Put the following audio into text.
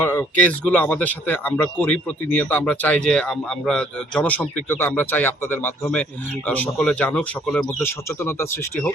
কেসগুলো আমাদের সাথে আমরা করি প্রতিনিয়ত। আমরা চাই যে আমরা জনসম্পৃক্ততা, আমরা চাই আপনাদের মাধ্যমে সকলে জানুক, সকলের মধ্যে সচেতনতা সৃষ্টি হোক।